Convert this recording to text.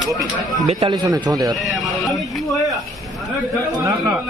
4276.